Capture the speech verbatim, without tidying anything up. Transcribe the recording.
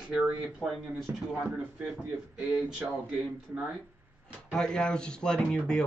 Carrier playing in his two hundred fiftieth A H L game tonight. Uh, yeah, I was just letting you be.